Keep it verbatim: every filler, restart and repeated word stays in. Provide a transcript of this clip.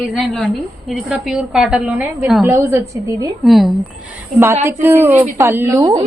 Design లో అండి. ఇది కూడా ప్యూర్ కాటన్ లోనే విత్ బ్లౌజ్ వచ్చింది ఇది. బాతిక్ పళ్ళు.